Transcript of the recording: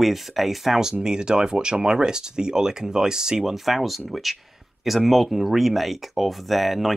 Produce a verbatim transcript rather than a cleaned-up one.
With a thousand meter dive watch on my wrist, the Ollech and Wajs C one thousand, which is a modern remake of their